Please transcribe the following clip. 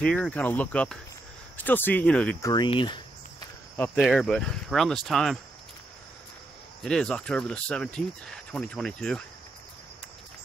Here and kind of look up. Still see, you know, the green up there, but around this time, it is October the 17th, 2022.